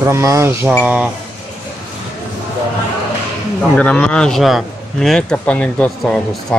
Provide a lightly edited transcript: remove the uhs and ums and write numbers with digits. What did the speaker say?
Gramaža mlijeka, pa nek dostava dostavi.